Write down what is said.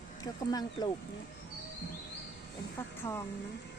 ก็กำลังปลูกเนี่ย เป็นฟักทองนะ